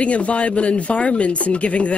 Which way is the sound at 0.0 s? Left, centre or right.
Left.